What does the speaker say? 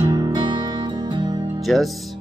Just.